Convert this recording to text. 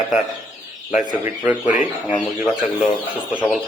লাগাতার লাইসোভিট প্রয়োগ করি, আমার মুরগির বাচ্চাগুলো সুস্থ সবল।